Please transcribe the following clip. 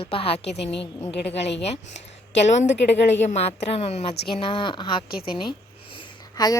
ಹಾಕಿದ್ದೀನಿ ಗಿಡಗಳಿಗೆ. ಕೆಲವೊಂದು ಗಿಡಗಳಿಗೆ ಮಾತ್ರ ನಾನು ಮಜ್ಜಿಗೆನ ಹಾಕಿದ್ದೀನಿ. ಹಾಗೆ.